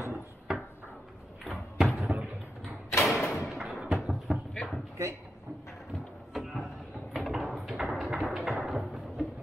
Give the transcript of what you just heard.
¿Qué?